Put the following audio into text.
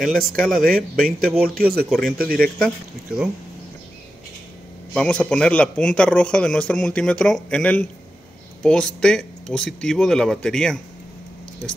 En la escala de 20 voltios de corriente directa. Ahí quedó. Vamos a poner la punta roja de nuestro multímetro en el poste positivo de la batería.